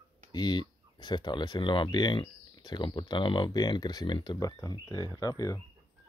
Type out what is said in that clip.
Y se establecen lo más bien, se comportan lo más bien, el crecimiento es bastante rápido.